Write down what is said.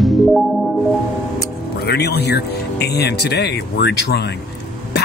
Brother Neil here, and today we're trying